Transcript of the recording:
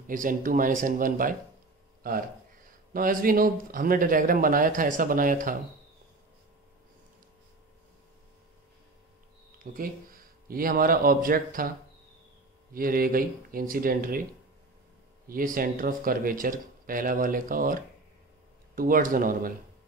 Is n2 minus n1 by r. Now as we know, हमने diagram बनाया था, ऐसा बनाया था। ओके, ये हमारा ऑब्जेक्ट था, ये रे गई इंसिडेंट रे, ये centre of curvature पहला वाले का और towards the normal.